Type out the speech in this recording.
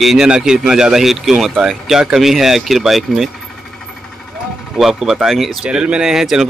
कि इंजन आखिर इतना ज़्यादा हीट क्यों होता है, क्या कमी है आखिर बाइक में, वो आपको बताएंगे। इस चैनल में नए हैं, चैनल को।